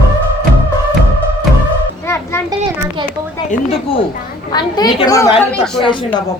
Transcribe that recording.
నేను అట్లా అంటే నాకు వెళ్ళిపోతే. ఎందుకు? అంటే ఇప్పుడు ఒక నీకేమైనా వాల్యూ తక్కువ నిమిషం. చేసిండా?